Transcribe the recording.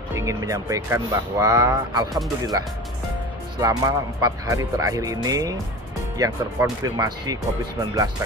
Ingin menyampaikan bahwa alhamdulillah selama 4 hari terakhir ini yang terkonfirmasi COVID-19.